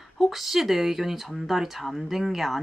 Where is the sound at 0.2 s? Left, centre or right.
Centre.